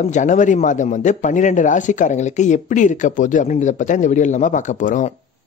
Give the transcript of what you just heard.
ஜனவரி மாதம் வந்து 12 ராசிக்காரங்களுக்கு எப்படி இருக்க போகுது அப்படின்றத பற்றி இந்த வீடியோவில் நம்ம பார்க்க போகிறோம்.